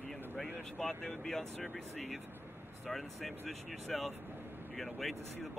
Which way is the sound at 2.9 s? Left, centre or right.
Centre.